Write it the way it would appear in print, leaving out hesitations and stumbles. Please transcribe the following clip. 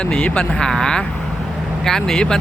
หนีปัญหา การหนีปัญ